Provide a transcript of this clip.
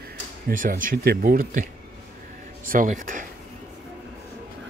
Visādi šitie burti salikt.